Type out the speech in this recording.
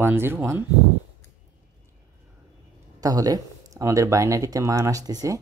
101। তাহলে আমাদের বাইনারিতে মান আসতেছে।